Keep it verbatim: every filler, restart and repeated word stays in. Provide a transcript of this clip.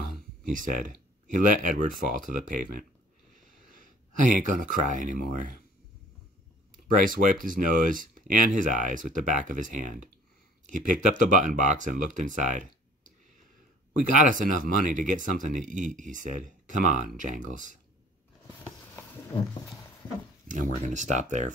He said. He let Edward fall to the pavement. I ain't gonna cry any more. Bryce wiped his nose and his eyes with the back of his hand. He picked up the button box and looked inside. We got us enough money to get something to eat, he said. Come on, Jangles. And we're gonna stop there.